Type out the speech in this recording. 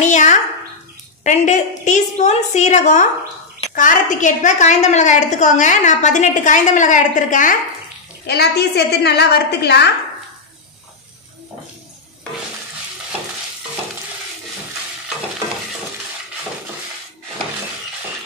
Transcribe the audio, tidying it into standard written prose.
தனியா, 2 டீஸ்பூன் சீரகம். காரத்துக்கேற்ப காய்ந்த மிளகாய் எடுத்துக்கோங்க. நான் 18 காய்ந்த மிளகாய் எடுத்திருக்கேன். எல்லாத்தையும் சேர்த்துட்டு நல்லா வறுத்துக்கலாம்.